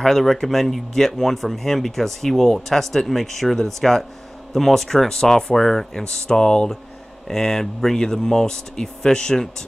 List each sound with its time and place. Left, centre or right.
0.0 s speech: centre